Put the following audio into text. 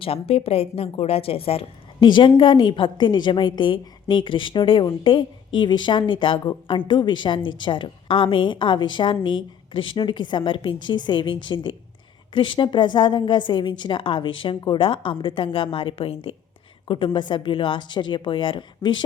చంపే ప్రయత్నం కూడా చేశారు. నిజంగా నీ భక్తి నిజమైతే, నీ కృష్ణుడే ఉంటే ఈ విషాన్ని తాగు అంటూ విషాన్నిచ్చారు. ఆమె ఆ విషాన్ని కృష్ణుడికి సమర్పించి సేవించింది. కృష్ణ ప్రసాదంగా సేవించిన ఆ విషం కూడా అమృతంగా మారిపోయింది. కుటుంబ సభ్యులు ఆశ్చర్యపోయారు.